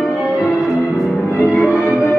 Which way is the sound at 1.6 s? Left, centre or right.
Left.